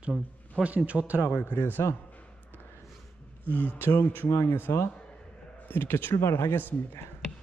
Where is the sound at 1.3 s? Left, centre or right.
Left.